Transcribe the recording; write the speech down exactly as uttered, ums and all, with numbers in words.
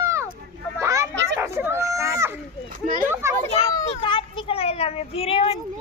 કાચ નીકળે એટલે અમે ભીરે.